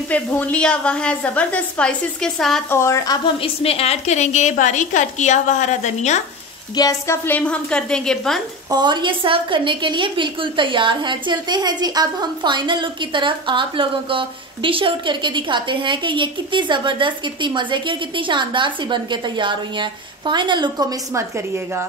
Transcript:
पे भून लिया हुआ है ज़बरदस्त स्पाइसेस के साथ। और अब हम इसमें ऐड करेंगे बारीक कट किया हुआ हरा धनिया। गैस का फ्लेम हम कर देंगे बंद और ये सर्व करने के लिए बिल्कुल तैयार हैं। चलते हैं जी अब हम फाइनल लुक की तरफ। आप लोगों को डिश आउट करके दिखाते हैं कि ये कितनी ज़बरदस्त, कितनी मज़े की और कितनी शानदार सी बन के तैयार हुई हैं। फाइनल लुक को मिस मत करिएगा।